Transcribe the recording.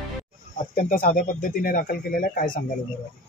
अत्यंत साध्या पद्धतीने दाखल केलेला आहे. काय सांगाल उमेदवारी?